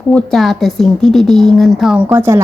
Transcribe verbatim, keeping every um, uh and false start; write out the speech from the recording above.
พูดจาแต่สิ่งที่ดีๆ เงินทองก็จะไหล